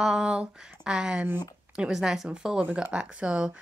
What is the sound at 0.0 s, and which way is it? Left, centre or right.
Speech, centre.